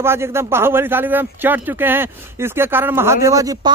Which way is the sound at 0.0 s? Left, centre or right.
Centre.